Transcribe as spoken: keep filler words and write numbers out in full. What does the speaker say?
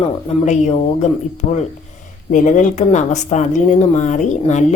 നമ്മുടെ യോഗം ഇപ്പോൾ നിലനിൽക്കുന്ന അവസ്ഥ, അതിൽ നിന്ന് മാറി നല്ല.